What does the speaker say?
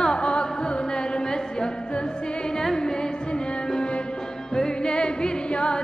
Akıl ermez, yaktın sinemi sinemi. Öyle bir yar.